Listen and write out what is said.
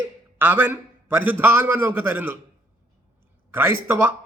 അവൻ പരിശുദ്ധാത്മാവിനെ നമുക്ക് തരുന്നു. ക്രൈസ്തവ